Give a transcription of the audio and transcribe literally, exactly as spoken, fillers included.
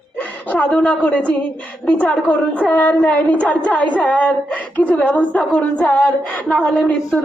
সাধনা করেছি। বিচার করুন স্যার, ন্যায় বিচার চাই স্যার, কিছু ব্যবস্থা করুন স্যার, না হলে মৃত্যু।